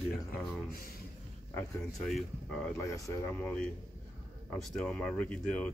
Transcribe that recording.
Yeah, I couldn't tell you. Like I said, I'm still on my rookie deal.